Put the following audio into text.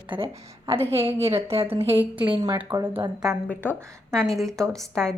ಅದು ಹೇಗಿರುತ್ತೆ, ಅದನ್ನು ಹೇಗೆ ಕ್ಲೀನ್ ಮಾಡ್ಕೊಳ್ಳೋದು ಅಂತ ಅಂದ್ಬಿಟ್ಟು ನಾನಿಲ್ಲಿ ತೋರಿಸ್ತಾ ಇದ್ದೀನಿ.